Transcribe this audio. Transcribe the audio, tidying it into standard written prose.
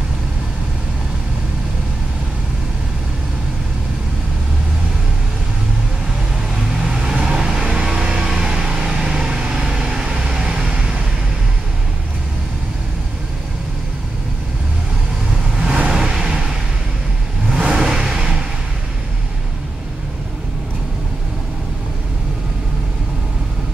(no speech)